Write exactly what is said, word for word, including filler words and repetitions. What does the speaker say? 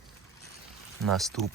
Наступний.